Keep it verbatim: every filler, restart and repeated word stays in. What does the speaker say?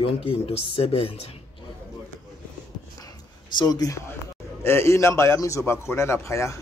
Yonke into sisebenze. So ke eh inamba yami izoba khona lapha.